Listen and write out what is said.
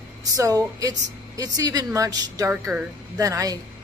So it's even much darker than I